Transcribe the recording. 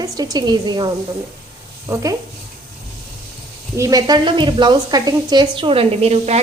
Stitching ఈజీగా ఉంటుంది. Okay, ఈ మెథడ్లో మీరు బ్లౌజ్ కటింగ్ చేసి చూడండి. మీరు.